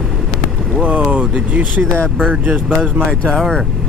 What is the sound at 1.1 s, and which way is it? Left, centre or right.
Speech, right.